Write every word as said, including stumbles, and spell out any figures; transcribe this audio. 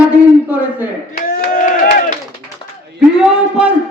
স্বাধীন করেছে। প্রিয় উপস্থিতি।